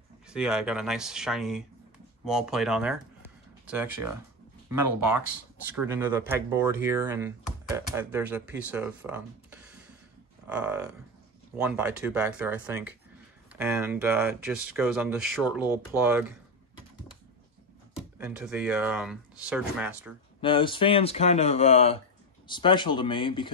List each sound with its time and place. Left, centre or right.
0.3 s speech: centre
5.7 s speech: centre
18.1 s speech: centre
20.3 s speech: centre